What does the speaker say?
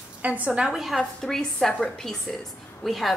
And so now we have three separate pieces. We have